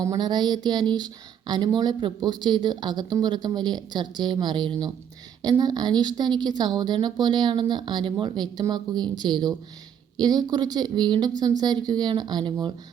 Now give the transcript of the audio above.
കോമണറായി എത്തിയ അനീഷ് അനുമോളെ പ്രപ്പോസ് ചെയ്ത് അകത്തും പുറത്തും വലിയ ചർച്ചയായി മാറിയിരുന്നു. എന്നാൽ അനീഷ് തനിക്ക് സഹോദരനെ പോലെയാണെന്ന് അനുമോൾ വ്യക്തമാക്കുകയും ചെയ്തു. ഇതേക്കുറിച്ച് വീണ്ടും സംസാരിക്കുകയാണ് അനുമോൾ.